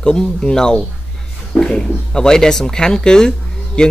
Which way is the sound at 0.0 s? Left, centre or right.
Centre.